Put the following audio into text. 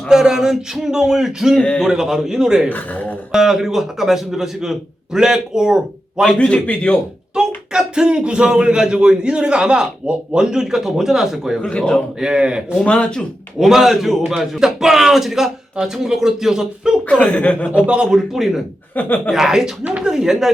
싶다라는 충동을 준 노래가 바로 이 노래예요. 아, 그리고 아까 말씀드렸듯이 그 Black or White 뮤직비디오. 똑같은 구성을 가지고 있는 이 노래가 아마 원조니까 더 먼저 나왔을 거예요. 그죠? 그렇겠죠. 예. 오마주. 오마주, 오마주. 딱 빵 치니까 창문 밖으로 뛰어서 뚝 떨어지고 엄마가 물을 뿌리는. 야, 이 전형적인 옛날.